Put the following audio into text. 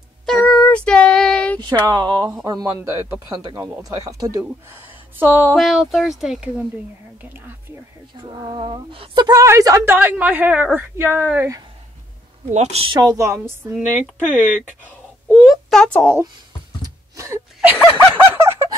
Thursday! Yeah, or Monday, depending on what I have to do. So... Well, Thursday, because I'm doing your hair again after your hair dries. Surprise! I'm dyeing my hair! Yay! Let's show them. Sneak peek. Ooh, that's all.